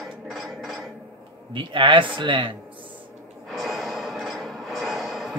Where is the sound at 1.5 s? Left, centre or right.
Right.